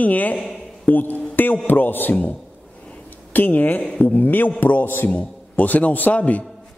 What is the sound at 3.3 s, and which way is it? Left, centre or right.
A man's voice, left.